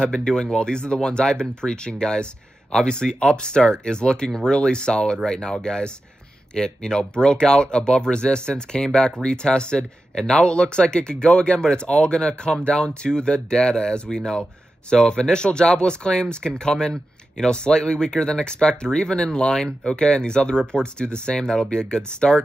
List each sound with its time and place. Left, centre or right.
0.0 s speech: centre